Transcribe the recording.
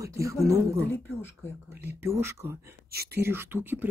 Их много. Это лепешка якась. Лепешка. 4 штуки.